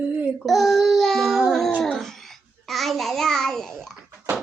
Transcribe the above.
Великого м'ячика. Ла-ла-ла-ла-ла.